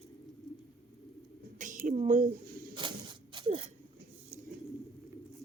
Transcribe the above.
ทิ่มมือ